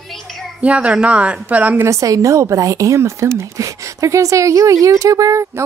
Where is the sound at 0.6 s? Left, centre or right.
Right.